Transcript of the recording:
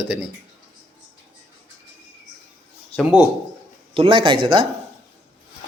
त्यांनी. शंभू, तुला नाही खायचं का?